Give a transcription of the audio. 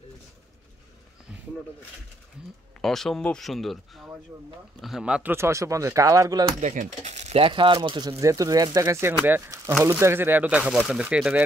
অসম্ভব সুন্দর, হ্যাঁ, মাত্র 650। কালারগুলো দেখেন দেখার মতো সুন্দর। যেহেতু রেড দেখাচ্ছি, এখন হলুদ দেখাচ্ছি, রেডও দেখাবো আপনাদেরকে। এটা রেড।